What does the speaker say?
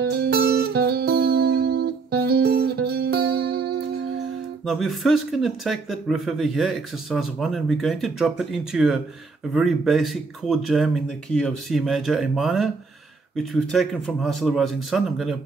Now we're first going to take that riff over here, exercise 1, and we're going to drop it into a very basic chord jam in the key of C major, A minor, which we've taken from House of the Rising Sun. I'm going to